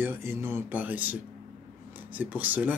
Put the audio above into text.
Et non un paresseux. C'est pour cela.